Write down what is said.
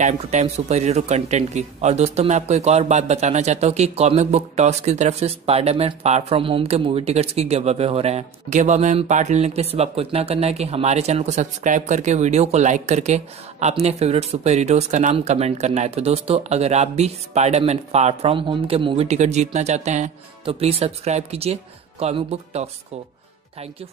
Time to time super hero content की। और दोस्तों मैं आपको एक और बात बताना चाहता हूँ कि comic book talks की तरफ से Spiderman far from home के मूवी टिकट्स की गिव अवे हो रहे हैं। गिव अवे में पार्ट लेने के लिए सिर्फ आपको इतना करना है कि हमारे चैनल को सब्सक्राइब करके, वीडियो को लाइक करके अपने favourite super heroes का नाम कमेंट करना है। तो दोस्तों अगर आप भी Spiderman far from home के मूवी टिकट जीतना चाहते हैं तो प्लीज़ सब्सक्राइब कीजिए comic book talks को। Thank you.